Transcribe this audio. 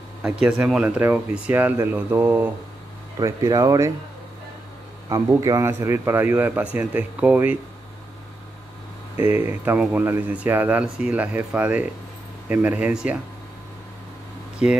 Aquí hacemos la entrega oficial de los dos respiradores Ambú que van a servir para ayuda de pacientes COVID. Estamos con la licenciada Dalcy, la jefa de emergencia, quien